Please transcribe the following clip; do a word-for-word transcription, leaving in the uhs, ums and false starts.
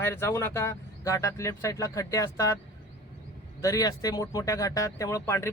बाहेर जाऊ नका. घाटात लेफ्ट साईडला खड्डे असतात, दरी असते मोठमोठ्या घाटात, त्यामुळे पांढरी.